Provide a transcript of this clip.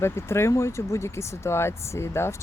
Підтримують у будь-якій ситуації, да, в